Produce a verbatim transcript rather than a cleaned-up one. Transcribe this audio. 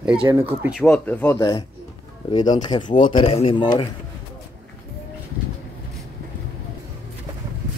Idziemy kupić wodę. We don't have water anymore.